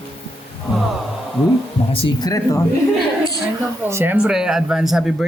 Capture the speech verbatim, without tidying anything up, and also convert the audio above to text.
Uy, naka-secret oh. Ano po? Siyempre, advance happy birthday.